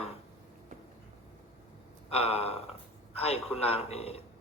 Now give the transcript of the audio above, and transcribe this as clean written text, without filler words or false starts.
ให้ครูนางนี่